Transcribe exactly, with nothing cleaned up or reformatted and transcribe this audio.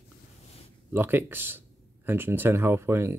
Lokix, one hundred ten health points.